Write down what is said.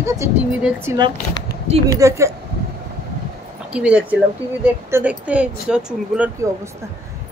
ঠিক আছে, টিভি দেখছিলাম, টিভি দেখতে দেখতে চুলগুলোর কি অবস্থা।